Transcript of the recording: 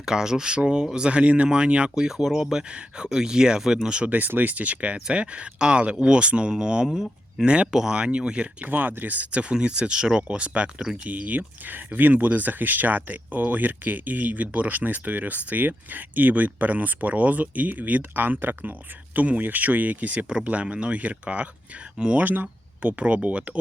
Кажу, що взагалі немає ніякої хвороби, є, видно, що десь листячка це, але в основному непогані огірки. Квадріс – це фунгіцид широкого спектру дії. Він буде захищати огірки і від борошнистої роси, і від пероноспорозу, і від антракнозу. Тому, якщо є якісь проблеми на огірках, можна попробувати.